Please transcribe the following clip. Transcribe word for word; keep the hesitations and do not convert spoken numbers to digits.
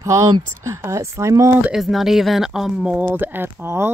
Pumped. Uh, slime mold is not even a mold at all.